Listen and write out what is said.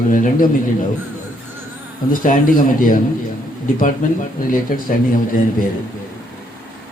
രണ്ട് കമ്മിറ്റി ഉണ്ടാവും. ഒന്ന് സ്റ്റാൻഡിംഗ് കമ്മിറ്റിയാണ്, department related standing കമ്മിറ്റിയാണ് പേര്.